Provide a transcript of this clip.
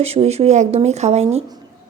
শুয়ে শুয়ে একদমই খাওয়াইনি।